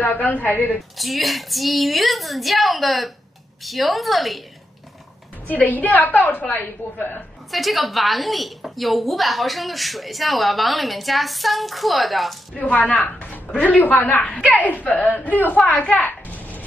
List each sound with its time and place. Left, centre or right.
0.0 s a woman's voice: left
0.7 s a woman's voice: centre
5.5 s a woman's voice: left
7.5 s a woman's voice: centre
12.5 s a woman's voice: left